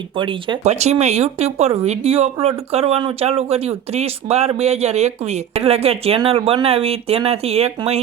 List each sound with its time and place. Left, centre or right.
0.2 s speech: right